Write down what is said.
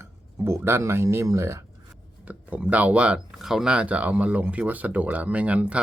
บุด้านในนิ่มเลยอะ ผมเดาว่าเขาน่าจะเอามาลงที่วัสดุแล้ว ไม่งั้นถ้า